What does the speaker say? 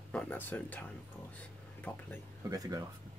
Not in that certain time, of course. Properly. I guess I'm going off.